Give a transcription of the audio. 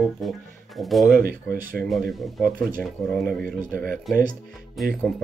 Grupu obolelih koji su imali potvrđen koronavirus 19 i